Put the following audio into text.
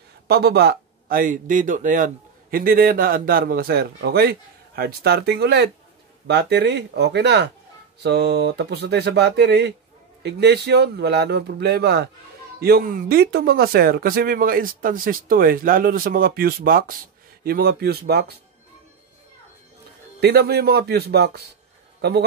Pababa ay dedo na yan. Hindi na yan aandar, mga sir. Okay? Hard starting ulit. Battery, okay na. So, tapos na tayo sa battery. Ignition, wala naman problema. Yung dito, mga sir, kasi may mga instances to eh, lalo na sa mga fuse box. Yung mga fuse box. Tingnan mo yung mga fuse box. Kamukha